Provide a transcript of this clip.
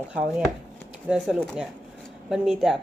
เขาเนี่ยโดยสรุปเนี่ย มันมีแต่